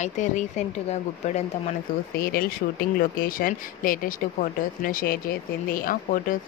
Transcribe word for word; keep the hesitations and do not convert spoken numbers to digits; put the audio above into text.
అయితే రీసెంట్గా Guppedantha Manasu serial shooting location latest ఫొటోస్ను share చేసింది. ఆ ఫొటోస్.